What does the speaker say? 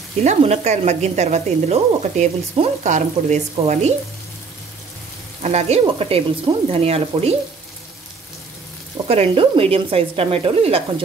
ఇలా మునక్కాయలు మగ్గిన తర్వాత ఇందులో 1 టేబుల్ స్పూన్ కారం పొడి వేసుకోవాలి. అలాగే 1 టేబుల్ స్పూన్ ధనియాల పొడి, ఒక 2 మీడియం సైజ్ టమాటోలు ఇలా కొంచెం